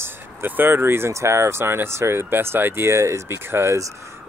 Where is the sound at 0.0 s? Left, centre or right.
Right.